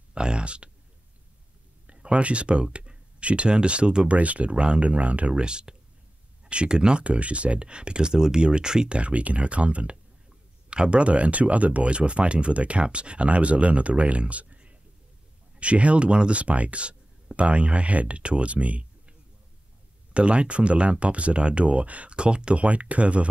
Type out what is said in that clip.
I asked. While she spoke, she turned a silver bracelet round and round her wrist. She could not go, she said, because there would be a retreat that week in her convent. Her brother and two other boys were fighting for their caps, and I was alone at the railings. She held one of the spikes, bowing her head towards me. The light from the lamp opposite our door caught the white curve of